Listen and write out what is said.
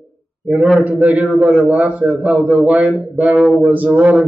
In order to make everybody laugh at how the wine barrel was rolling.